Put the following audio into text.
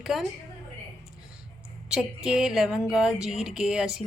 Chicken, ಚಕ್ಕೆ, ಲವಂಗ, ಜೀರಿಗೆ, ಹಸಿ.